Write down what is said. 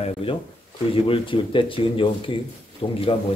그죠? 그 집을 지을 때 지은 동기가 뭐냐?